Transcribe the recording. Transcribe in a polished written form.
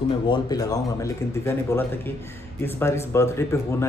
तो मैं वॉल पे लगाऊंगा मैं, लेकिन दिव्या ने बोला था कि इस बार इस बर्थडे पे होना।